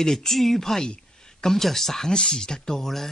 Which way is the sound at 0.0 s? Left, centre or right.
Centre.